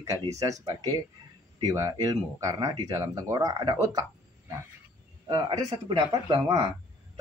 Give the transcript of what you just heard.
Ganesha sebagai dewa ilmu karena di dalam tengkorak ada otak. Nah, ada satu pendapat bahwa